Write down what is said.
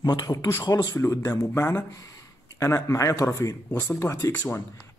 ما تحطوش خالص في اللي قدامه. بمعنى أنا معايا طرفين، وصلت واحد في X 1.